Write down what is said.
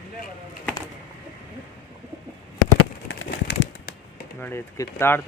ನೋಡಿ, ಇದು ಕಿತ್ತಾಡ್ತಾ.